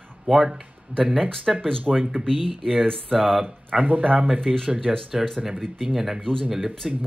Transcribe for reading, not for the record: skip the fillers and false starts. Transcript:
What the next step is going to be is I'm going to have my facial gestures and everything, and I'm using a lip sync.